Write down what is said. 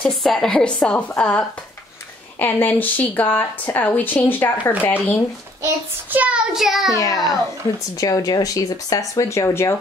To set herself up. And then she got, we changed out her bedding. It's JoJo! Yeah, it's JoJo. She's obsessed with JoJo.